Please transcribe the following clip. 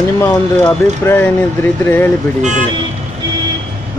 ನಿಮ್ಮ ಒಂದು ಅಭಿಪ್ರಾಯ ಏನಿದ್ರೆ ಇದ್ರೆ ಹೇಳಿಬಿಡಿ ಈಗಲೇ.